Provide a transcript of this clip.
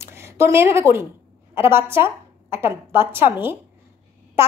তোর মেয়ে ভেবে করিনি, একটা বাচ্চা মেয়ে।